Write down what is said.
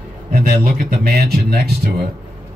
And then look at the mansion next to it.